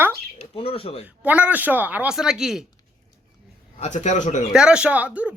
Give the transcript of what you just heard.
1500 ভাই। 1500। আরো আছে নাকি? আচ্ছা, 1300 টাকা ভাই। 1300। দূর।